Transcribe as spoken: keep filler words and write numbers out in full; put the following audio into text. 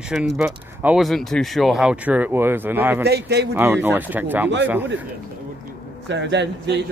But I wasn't too sure how true it was, and I haven't, They, they would use that I haven't always checked out to pull you over, myself. wouldn't they? So then the,